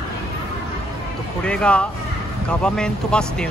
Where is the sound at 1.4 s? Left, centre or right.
Centre.